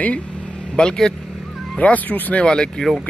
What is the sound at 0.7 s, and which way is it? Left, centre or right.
Speech, centre.